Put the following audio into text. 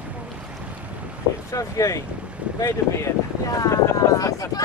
Xavier, ben je er weer? Ja.